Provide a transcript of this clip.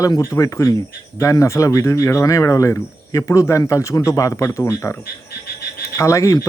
గుర్తుపెట్టుకుని దాన్ని అసలు విడవనే విడవలేరు. ఎప్పుడూ దాన్ని తలుచుకుంటూ బాధపడుతూ ఉంటారు. అలాగే.